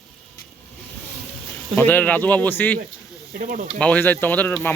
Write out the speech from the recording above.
আমাদের রাজু বাবুসি, বাবুসি দায়িত্ব আমাদের।